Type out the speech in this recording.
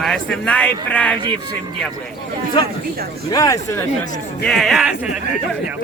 Ja jestem najprawdziwszym diabłem. Co? Ja jestem najprawdziwszym. Nie, ja jestem najprawdziwszym diabłem.